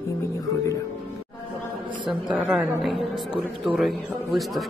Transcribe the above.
Имени Врубеля. Центральной скульптурой выставки.